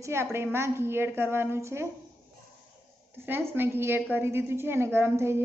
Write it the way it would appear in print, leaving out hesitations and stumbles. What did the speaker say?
છે. આપણે એમાં ઘી એડ કરવાનું છે. તો ફ્રેન્ડ્સ, મેં ઘી એડ કરી દીધું છે અને ગરમ થઈ.